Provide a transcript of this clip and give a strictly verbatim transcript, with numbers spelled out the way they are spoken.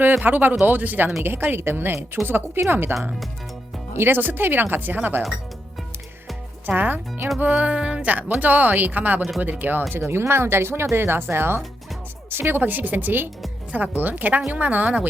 바로바로 넣어주시지 않으면 이게 헷갈리기 때문에 조수가 꼭 필요합니다. 이래서 스텝이랑 같이 하나 봐요. 자, 여러분, 자, 먼저 이 가마 먼저 보여드릴게요. 지금 육만 원짜리 소녀들 나왔어요. 십일 곱하기 십이 센티미터 사각분 개당 육만 원 하고.